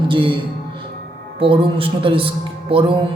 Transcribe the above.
যে পরম উষ্ণতার পরম।